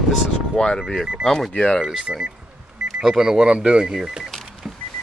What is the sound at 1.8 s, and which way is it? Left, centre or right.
Speech, centre.